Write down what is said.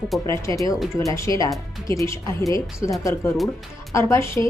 उपप्राचार्य Ujjwala Shelar, Girish Ahire, Sudhakar Garud, Arbaaz Shaikh.